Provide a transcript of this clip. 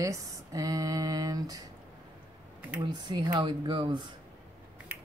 This, and we'll see how it goes.